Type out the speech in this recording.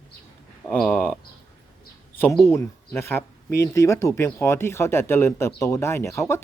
สมบูรณ์นะครับ มีอินทรีย์วัตถุเพียงพอที่เขาจะเจริญเติบโตได้เนี่ยเขาก็